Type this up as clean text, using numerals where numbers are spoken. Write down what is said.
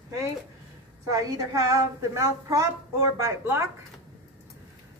Okay, so I either have the mouth prop or bite block.